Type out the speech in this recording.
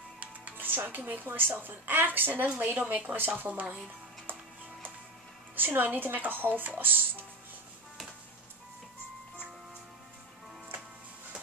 So I can make myself an axe and then later make myself a mine. So no, I need to make a hole first.